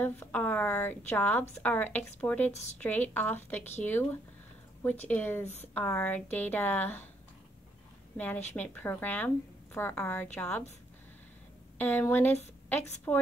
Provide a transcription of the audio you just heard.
Our jobs are exported straight off the Quuu, which is our data management program for our jobs. And when it's exported,